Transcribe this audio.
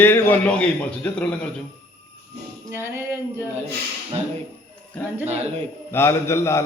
7 കൊല്ലം game കളിച്ചു. ഇജ്ജ് എത്ര കൊല്ലം കളിച്ചു? ഞാനൊരു 5 5. നാലഞ്ചല്ല.